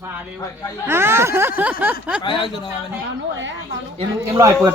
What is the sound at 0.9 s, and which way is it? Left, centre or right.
Speech, centre.